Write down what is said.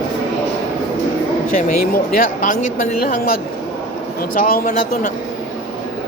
Siya mahimo diha, pangit man nila ang mag. Ang sao man nato na.